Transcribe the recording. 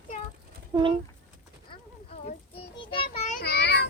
이제 말.